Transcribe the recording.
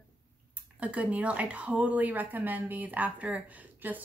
A good needle. I totally recommend these after just